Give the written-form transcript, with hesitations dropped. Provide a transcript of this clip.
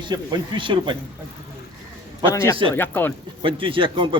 2500 रुपये, 2500. 51. 2551 रुपये.